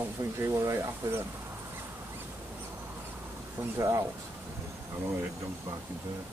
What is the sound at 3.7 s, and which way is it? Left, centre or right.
Speech, right.